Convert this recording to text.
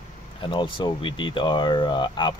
And also we did our app.